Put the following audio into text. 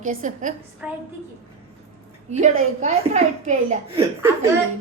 केस. Sprite दे की. येड काय स्प्राईट प्यायला. अगं.